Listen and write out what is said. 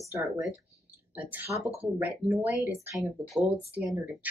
Start with a topical retinoid is kind of the gold standard of